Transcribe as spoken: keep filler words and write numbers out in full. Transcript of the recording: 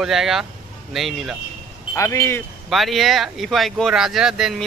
हो जाएगा, नहीं मिला। अभी बारी है, if I go Rajra then.